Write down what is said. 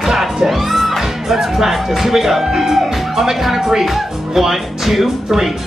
Practice. Let's practice. Here we go. On the count of three. 1, 2, 3.